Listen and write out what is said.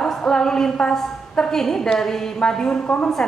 Lalu lintas terkini dari Madiun Command Center.